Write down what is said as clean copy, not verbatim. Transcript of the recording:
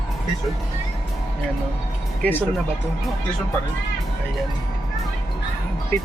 Quezon. Ayan o. Quezon na ba to? Oh, Quezon pa rin. Ayan.